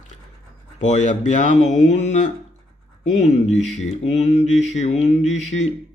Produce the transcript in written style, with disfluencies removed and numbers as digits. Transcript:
Poi abbiamo un 11, 11, 11.